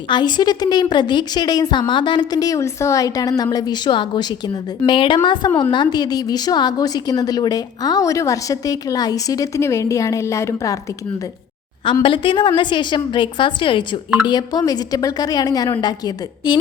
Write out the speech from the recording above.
ഐശ്വര്യത്തിന്റെയും പ്രതീക്ഷയുടെയും സമാധാനത്തിന്റെയും ഉത്സവമായിട്ടാണ് നമ്മൾ വിഷു ആഘോഷിക്കുന്നത്. മേടമാസം 1-ാം തീയതി വിഷു ആഘോഷിക്കുന്നതിലൂടെ ആ ഒരു വർഷത്തേക്കുള്ള ഐശ്വര്യത്തിന് വേണ്ടിയാണ് എല്ലാവരും പ്രാർത്ഥിക്കുന്നത്. അമ്പലത്തിൽ നിന്ന് വന്ന ശേഷം ബ്രേക്ക്ഫാസ്റ്റ് കഴിച്ചു. ഇടിയപ്പവും വെജിറ്റബിൾ കറിയാണ് ഞാൻ ഉണ്ടാക്കിയത്. ഇനി